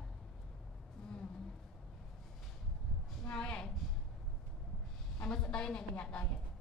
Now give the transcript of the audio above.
ហើយហើយមើលស្ដីនេះកញ្ញាដី។